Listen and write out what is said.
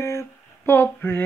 Pobre.